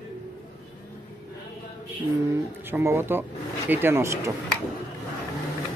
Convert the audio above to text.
সম্ভবত এটা নষ্ট।